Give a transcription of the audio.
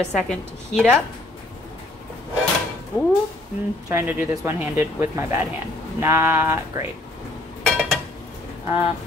A second to heat up. Ooh, I'm trying to do this one-handed with my bad hand. Not great.